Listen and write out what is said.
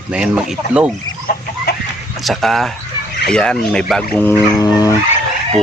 Na yan mag-itlog. At saka, ayan, may bagong